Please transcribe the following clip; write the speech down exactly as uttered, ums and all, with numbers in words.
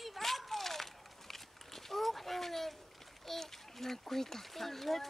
უყურებ. მაგვიდა.